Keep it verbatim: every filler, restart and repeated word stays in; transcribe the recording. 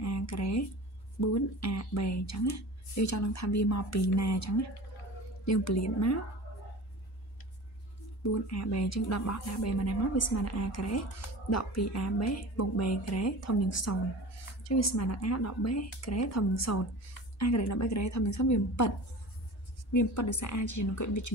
A ការ៉េ បួន A B អញ្ចឹងណា។ យើងចង់ដឹងថាវាមកពីណាអញ្ចឹងណា យើងពលានមក បួន A B អញ្ចឹងដល់បោះ A B មកនេះមក វាស្មើនឹង A ការ៉េដក ពីរ A B បូក B ការ៉េធំជាងសូន្យ អញ្ចឹងវាស្មើនឹង A ដក B ការ៉េធំជាងសូន្យ។ A ការ៉េដក B ការ៉េធំជាងសូន្យ វាមិនពិត វាមិនពិតដោយសារ A ជាចំនួនគុជវិជ្ជ